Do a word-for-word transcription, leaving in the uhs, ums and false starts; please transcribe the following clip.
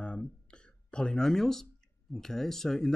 um, polynomials. Okay, so in